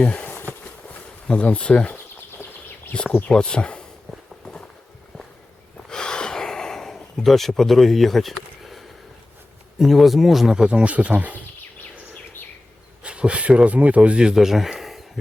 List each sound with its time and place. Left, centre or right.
0.1 s bee: left
1.3 s speech: left
5.9 s gasp: centre
9.7 s speech: centre; by 11.3 s right
13.0 s speech: right
14.2 s speech: centre